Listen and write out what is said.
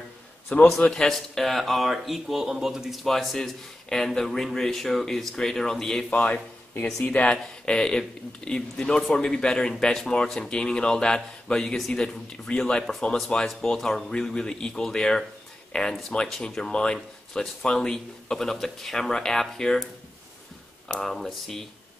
So most of the tests are equal on both of these devices, and the win ratio is greater on the A5. You can see that if the Note 4 may be better in benchmarks and gaming and all that, but you can see that real life performance wise both are really, really equal there, and this might change your mind. So let's finally open up the camera app here. Let's see.